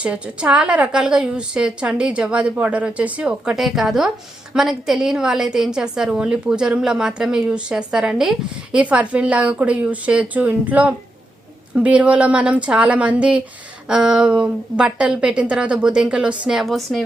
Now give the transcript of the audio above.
చేయొచ్చు. చాలా రకాలుగా యూజ్ చేయొచ్చు అండి. జవ్వాది పౌడర్ వచ్చేసి ఒక్కటే కాదు, మనకి తెలియని వాళ్ళైతే ఏం చేస్తారు, ఓన్లీ పూజ రూమ్లో మాత్రమే యూజ్ చేస్తారండి. ఈ పర్ఫ్యూమ్ లాగా కూడా యూజ్ చేయొచ్చు. ఇంట్లో బీరువాలో మనం చాలా మంది బట్టలు పెట్టిన తర్వాత బొద్దింకలు వస్తున్నాయి, అవి వస్తున్నాయి.